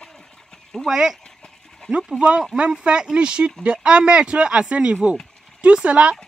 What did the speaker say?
Vous voyez, nous pouvons même faire une chute de 1 mètre à ce niveau. Tout cela.